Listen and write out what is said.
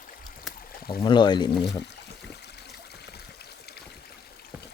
ออกมาลอยหลิ้นอยู่ครับ